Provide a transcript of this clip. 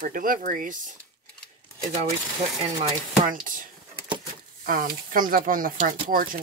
For deliveries is always put in my front, comes up on the front porch.